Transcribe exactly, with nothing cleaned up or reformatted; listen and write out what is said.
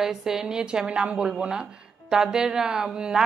নিয়েছি, আমি নাম বলবো না, তাদের না।